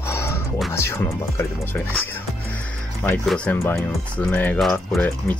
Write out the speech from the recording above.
同じようなのばっかりで申し訳ないですけど。マイクロ旋盤用の爪が、これ三